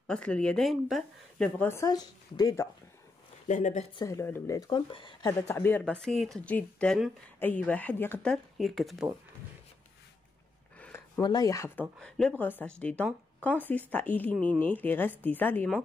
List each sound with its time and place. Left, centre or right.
0.0 s a woman's voice: centre
3.4 s speech: left
4.0 s speech: centre
10.8 s a sound: centre
11.2 s speech: centre